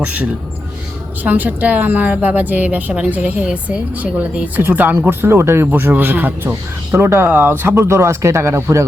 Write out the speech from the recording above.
নির্ভরশীল? সংসারটা আমার বাবা যে ব্যবসা বাণিজ্য রেখে গেছে সেগুলো দিয়ে কিছুটা আর্ন করছিল, ওটাই বসে বসে খাচ্ছ। তাহলে ওটা সাপোজ ধরো আজকে এই টাকাটা ফুরে।